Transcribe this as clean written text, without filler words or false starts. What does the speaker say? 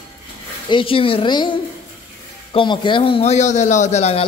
Y Chimirrín, como que es un hoyo de la